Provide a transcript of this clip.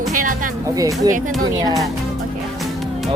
ให้แล้วกัน โอเคขึ้น ขึ้นตรงนี้แล้วกันโอเคค่ะ